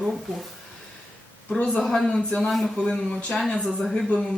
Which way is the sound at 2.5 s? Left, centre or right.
Centre.